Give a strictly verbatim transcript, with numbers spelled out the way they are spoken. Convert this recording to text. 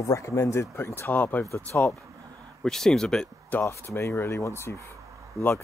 Recommended putting tarp over the top, which seems a bit daft to me really, once you've lugged.